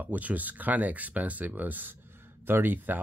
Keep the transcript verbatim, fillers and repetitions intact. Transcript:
which was kind of expensive. It was thirty thousand.